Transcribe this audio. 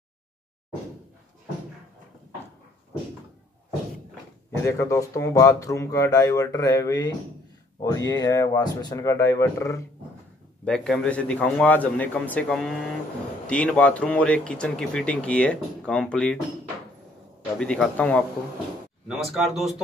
ये देखो दोस्तों, बाथरूम का डाइवर्टर है वे, और ये है वॉश बेसिन का डाइवर्टर। बैक कैमरे से दिखाऊंगा। आज हमने कम से कम 3 बाथरूम और एक किचन की फिटिंग की है कंप्लीट। तो अभी दिखाता हूँ आपको। नमस्कार दोस्तों।